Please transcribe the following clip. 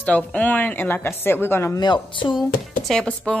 Stove on, and like I said, we're going to melt 2 tablespoons.